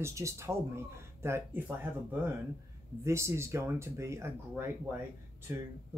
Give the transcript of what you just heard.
Has just told me that if I have a burn, this is going to be a great way to